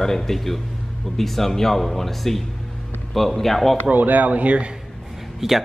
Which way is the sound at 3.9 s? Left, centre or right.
Right.